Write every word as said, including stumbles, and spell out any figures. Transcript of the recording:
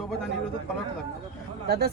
सोबत आणि विरोधात पलाट लागतो. दादा.